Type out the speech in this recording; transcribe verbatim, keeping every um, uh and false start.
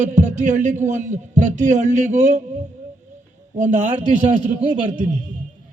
ಪ್ರತಿ ಹಳ್ಳಿಗೂ ಒಂದು ಪ್ರತಿ ಹಳ್ಳಿಗೂ ಒಂದು ಆರತಿ ಶಾಸ್ತ್ರಕ್ಕೂ ಬರ್ತೀನಿ.